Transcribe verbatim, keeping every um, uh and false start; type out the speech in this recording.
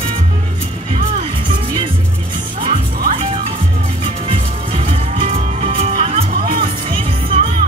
Ah, this music is so ʻono. Hana hou, same song.